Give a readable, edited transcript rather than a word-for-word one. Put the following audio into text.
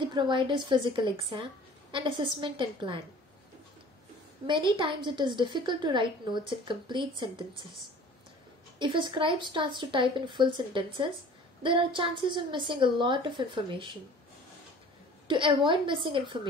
The provider's physical exam and assessment and plan. Many times it is difficult to write notes in complete sentences. If a scribe starts to type in full sentences, there are chances of missing a lot of information. To avoid missing information,